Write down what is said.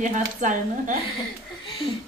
Yog txawm na.